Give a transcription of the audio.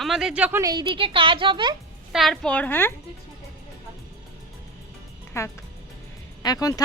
আমাদের যখন এইদিকে কাজ হবে তারপর, হ্যাঁ থাক এখন।